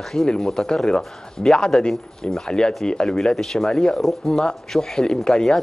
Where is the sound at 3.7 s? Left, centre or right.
Centre.